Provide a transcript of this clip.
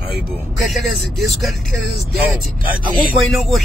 Hayibo. Ukhehlelezi this, ukhehlelezi that. Akukho yini okuhle.